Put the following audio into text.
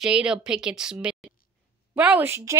Jada Pinkett Smith. Bro, it's